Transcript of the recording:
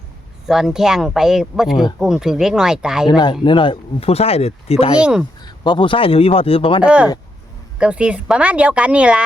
สอนแข้งไปบ่ถือกุ้งถือเด็กน้อยตาย น้อยๆน้อยๆผู้ชายเด้ที่ตาย ผู้หญิง ว่าผู้ชายนี่อีพ่อถือประมาณ เออ ก็สิประมาณเดียวกันนี่ล่ะ